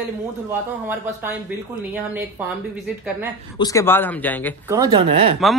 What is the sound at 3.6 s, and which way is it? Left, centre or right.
Speech, centre.